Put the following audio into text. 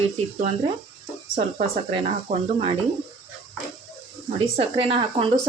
ಇಟ್ಟಿತ್ತು ಅಂದರೆ ಸ್ವಲ್ಪ ಸಕ್ಕರೆನ ಹಾಕ್ಕೊಂಡು ಮಾಡಿ. ನೋಡಿ, ಸಕ್ಕರೆನ ಹಾಕ್ಕೊಂಡು.